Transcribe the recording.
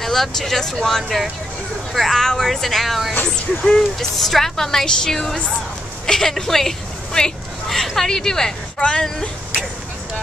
I love to just wander for hours and hours. Just strap on my shoes and wait, wait, how do you do it? Run.